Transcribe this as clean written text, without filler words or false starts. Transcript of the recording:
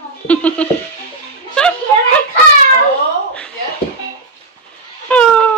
Here I come. Oh, yeah.